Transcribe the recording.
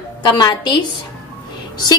Kamatis, 6